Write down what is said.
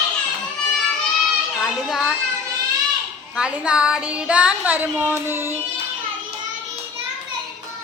കളിനാടിടാൻ വരുമോ നീ?